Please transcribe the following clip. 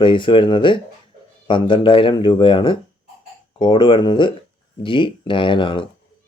Price വരുന്നത് 12,000 രൂപയാണ്. Code വരുന്നത് G9 ആണ്.